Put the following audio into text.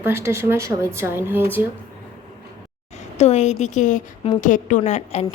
5টার সময় সবাই জয়েন হয়ে যেও। তো এইদিকে মুখে টোনার অ্যান্ড